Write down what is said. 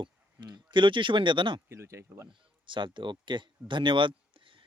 किलोच्या हिशोबाने देता ना? किलोच्या हिशोबानं. चालतं, ओके, धन्यवाद.